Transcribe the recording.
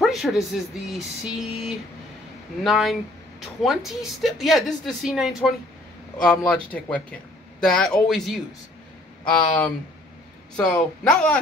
Pretty sure this is the C920 still. Yeah, this is the C920 Logitech webcam that I always use. So not a lot.